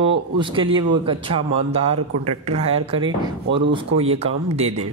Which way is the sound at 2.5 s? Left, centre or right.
Centre.